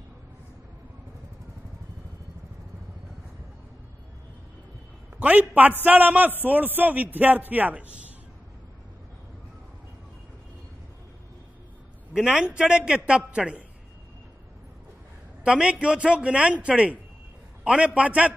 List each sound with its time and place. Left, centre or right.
5.1 s a man's voice: right
12.1 s a man's voice: centre
15.4 s a man's voice: centre